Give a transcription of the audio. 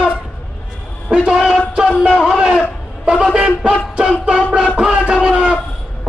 বিজয় অর্জন না হবে ততদিন পর্যন্ত আমরা ঘরে যাব না।